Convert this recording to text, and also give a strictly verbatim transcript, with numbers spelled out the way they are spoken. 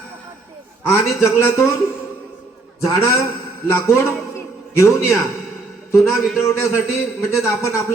आणि जंगलातून झाडं, लाकूड घेऊन या. चुना वितळवण्यासाठी, म्हणजेच आपण आपलं.